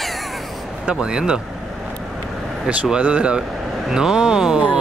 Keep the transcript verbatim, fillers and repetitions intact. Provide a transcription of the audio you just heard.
Está poniendo el Subaru de la... ¡No!